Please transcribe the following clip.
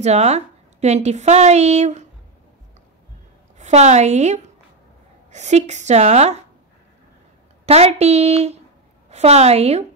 Za 25, 5 6 za 30, 5.